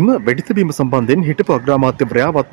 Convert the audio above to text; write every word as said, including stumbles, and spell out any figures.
වෙඩි තැබීම සම්බන්ධයෙන් හිටපු අග්‍රාමාත්‍යවරයා.